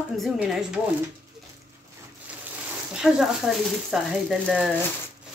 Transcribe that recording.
مزيونين عجبوني. وحاجه أخرى اللي جبتها هيدا.